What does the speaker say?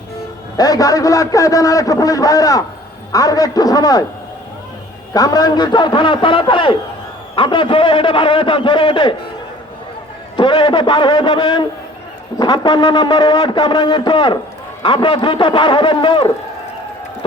এই গাড়িগুলো আটকায় দেন আর একটু পুলিশ ভাইরা, আর একটু সময়। কামরাঙ্গীরচর থানা, তাড়াতাড়ি আপনার জোরে হেঁটে পার হয়ে যান, জোরে হেঁটে, জোরে হেঁটে পার হয়ে যাবেন। 56 নম্বর ওয়ার্ড কামরাঙ্গীরচর, আপনার দ্রুত পার হবেন মোড়।